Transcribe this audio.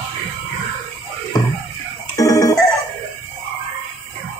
(no speech)